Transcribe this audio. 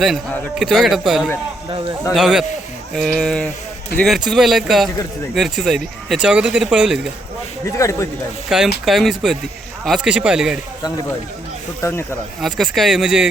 आहे ना? किती वेळा गटात पळाली? दहाव्यात. म्हणजे घरचीच बैल आहेत का? घरचीच आहे ती. याच्या अगोदर कधी पळवलीत का? हीच गाडी पळती काय. कायम कायम हीच पळती. आज कशी पाहिली गाडी? चांगली पळाली, सुट्टा निकाल. आज कसं काय म्हणजे?